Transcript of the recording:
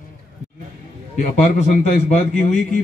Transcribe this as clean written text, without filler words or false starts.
ये अपार प्रसन्नता इस बात की हुई कि।